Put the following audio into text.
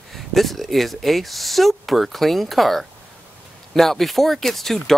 This is a super clean car. Now, before it gets too dark,